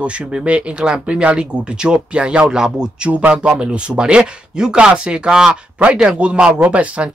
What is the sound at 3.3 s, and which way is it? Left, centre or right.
Chopping, centre.